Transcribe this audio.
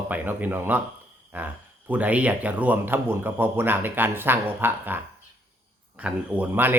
ไปเนาะพี่น้องเนาะ ผู้ใดอยากจะร่วมทำบุญกับพ่อปู่นาคในการสร้างองค์พระกะ คันโอนมาแล